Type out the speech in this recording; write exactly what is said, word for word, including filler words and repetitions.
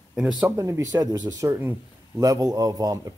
And there's something to be said. There's a certain level of um,